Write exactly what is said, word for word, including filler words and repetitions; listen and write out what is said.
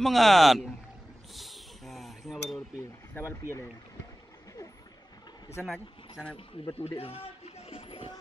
Semangat. Nah, ini baru lebih. Dapat lebih lah. Di sana aja, di sana batu dek tu.